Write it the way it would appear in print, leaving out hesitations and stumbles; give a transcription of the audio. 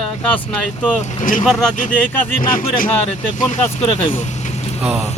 কাজ নাই। তো হেল্পাররা যদি এই কাজই না করে খায় তে কোন কাজ করে খাইব? ও।